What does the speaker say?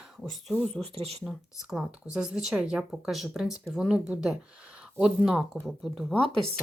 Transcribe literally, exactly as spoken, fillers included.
Ось цю зустрічну складку. Зазвичай я покажу, в принципі, воно буде однаково будуватися.